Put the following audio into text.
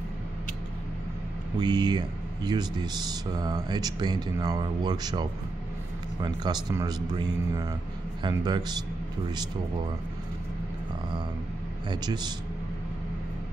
We use this edge paint in our workshop when customers bring handbags to restore edges.